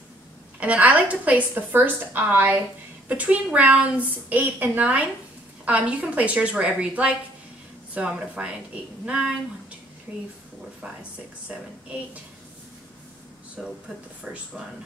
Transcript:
And then I like to place the first eye between rounds 8 and 9. You can place yours wherever you'd like. So I'm going to find 8 and 9. 1, 2, 3, 4, 5, 6, 7, 8. So put the first one.